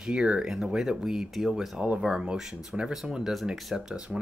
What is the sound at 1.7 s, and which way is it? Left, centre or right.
Speech, right.